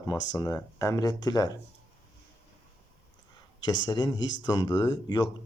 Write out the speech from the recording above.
Yapmasını emrettiler. Keserin hiç tındığı yoktu.